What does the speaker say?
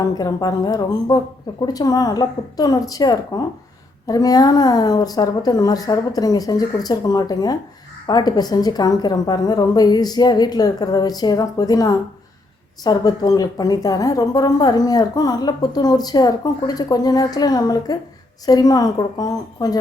காமிக்கிறேன் பாருங்கள். ரொம்ப குடித்தோம்னா நல்லா புத்துணர்ச்சியாக இருக்கும். அருமையான ஒரு சர்பத்து. இந்த மாதிரி சர்பத்து நீங்கள் செஞ்சு குடிச்சிருக்க மாட்டீங்க. பாட்டி இப்போ செஞ்சு காமிக்கிறேன் பாருங்கள். ரொம்ப ஈஸியாக வீட்டில் இருக்கிறத வச்சே தான் புதினா சர்பத் உங்களுக்கு பண்ணித்தரேன். ரொம்ப ரொம்ப அருமையாக இருக்கும். நல்ல புத்துணர்ச்சியாக இருக்கும். குடித்த கொஞ்ச நேரத்தில் நம்மளுக்கு செரிமானம் கொடுக்கும். கொஞ்சம்.